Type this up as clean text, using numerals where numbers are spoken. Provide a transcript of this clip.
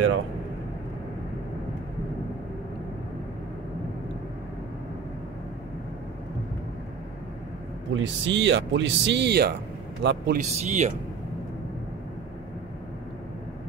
Federal. Policia, policia, la policia.